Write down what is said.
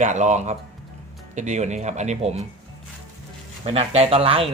ดาษรองครับ จะดีกว่านี้ครับ อันนี้ผม ไปหนักใจตอนล้างอีก